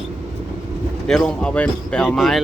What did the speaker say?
เดี๋ยวลงเอาไปเอาไม้